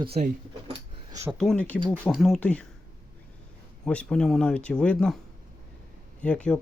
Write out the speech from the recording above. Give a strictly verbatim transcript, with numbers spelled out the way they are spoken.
Цей шатун, який був погнутий. Ось по ньому навіть і видно, як його.